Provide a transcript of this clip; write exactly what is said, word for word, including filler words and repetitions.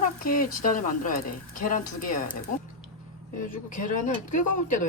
이렇게 지단을 만들어야 돼. 계란 두 개여야 되고. 그래가지고 계란을 뜨거울 때 넣어야.